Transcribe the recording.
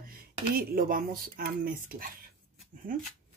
Y lo vamos a mezclar.